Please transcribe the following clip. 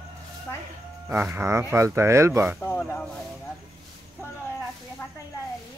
Ajá, falta Elba. Solo de la suya, falta y la de.